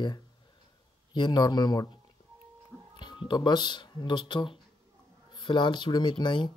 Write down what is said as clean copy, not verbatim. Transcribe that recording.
ये normal mode. तो बस दोस्तों फ़िलहाल इस वीडियो में इतना ही।